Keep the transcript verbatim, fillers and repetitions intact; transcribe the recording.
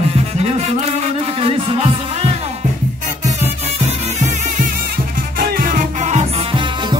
Seguimos con algo bonito que dice más o menos. ¡Ay, no más!